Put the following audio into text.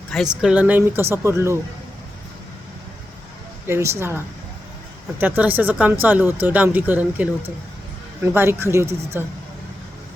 काहीच कळलं नाही मी कसा पडलो. लय विषय झाला. आणि त्यात रस्त्याचं काम चालू होतं, डांबरीकरण केलं होतं आणि बारीक खडी होती तिथं.